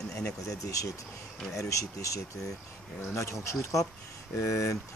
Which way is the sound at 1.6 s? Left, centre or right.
Left.